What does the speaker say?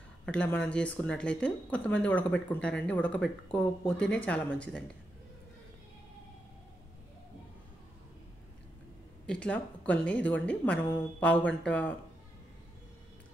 అట్లా మనం చేసుకున్నట్లయితే కొంతమంది ఉడకబెట్టుకుంటారండి, ఉడకబెట్టుకోకపోతేనే చాలా మంచిదండి. ఇట్లా ముక్కల్ని ఇదిగోండి మనం పావు గంట.